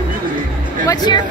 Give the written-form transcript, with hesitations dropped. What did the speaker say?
What's your